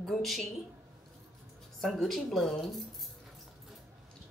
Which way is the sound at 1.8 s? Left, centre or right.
Centre.